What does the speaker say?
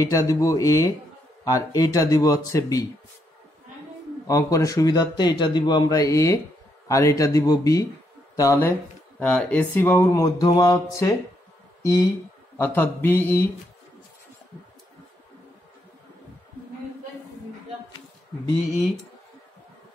এটা দিব এ আর এটা দিব হচ্ছে বি। অঙ্কনের সুবিধার্থে এটা দিব আমরা এ আর এটা দিব বি। তাহলে এসি বাহুর মধ্যমা হচ্ছে ই, অর্থাৎ বিই, বিই।